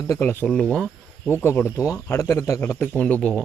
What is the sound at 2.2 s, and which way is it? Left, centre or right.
Speech, left.